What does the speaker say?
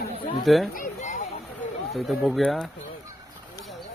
इथे. आता इथे बघूया.